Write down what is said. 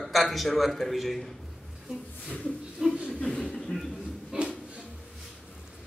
કક્કાથી શરૂઆત કરવી જોઈએ.